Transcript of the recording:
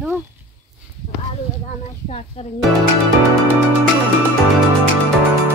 तो आलू लगाना स्टार्ट करेंगे।